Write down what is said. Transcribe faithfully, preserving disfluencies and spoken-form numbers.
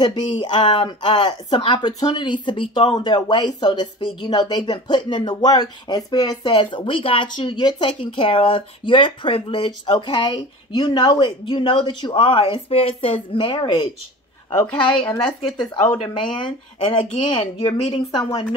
To be um, uh, some opportunities to be thrown their way, so to speak. You know, they've been putting in the work, and Spirit says, we got you. You're taken care of. You're privileged, okay? You know it. You know that you are. And Spirit says marriage, okay? And let's get this older man. And again, you're meeting someone new.